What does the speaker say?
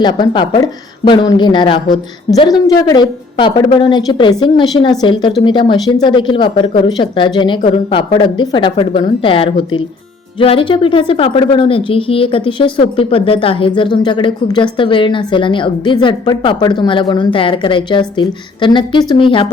आपण पापड बनवून घेणार आहोत. जर तुमच्याकडे पापड बनवण्याची प्रेसिंग मशीन असेल तर तुम्ही त्या मशीनचा देखील वापर करू शकता, जेणेकरून पापड अगदी फटाफट बनवून तयार होतील. ज्वारीच्या पिठाचे पापड बनवण्याची ही एक अतिशय सोपी पद्धत आहे. जर तुमच्याकडे खूप जास्त वेळ नसेल आणि अगदी झटपट पापड तुम्हाला बनवून तयार करायचे असतील तर नक्कीच तुम्ही ह्या